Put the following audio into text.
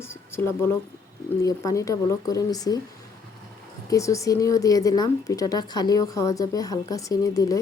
চুলা বলক পানিটা বলক করে নিছি। কিছু চিনিও দিয়ে দিলাম। পিঠাটা খালিও খাওয়া যাবে হালকা চিনি দিলে।